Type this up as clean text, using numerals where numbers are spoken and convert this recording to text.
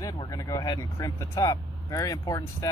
We're going to go ahead and crimp the top. Very important step.